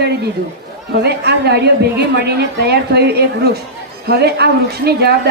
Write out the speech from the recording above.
દીધું. હવે આ ડાળીઓ ભેગી મળીને તૈયાર થયું એક વૃક્ષ. હવે આ વૃક્ષની જવાબદારી.